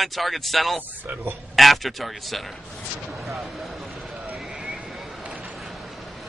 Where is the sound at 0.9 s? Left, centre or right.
Right.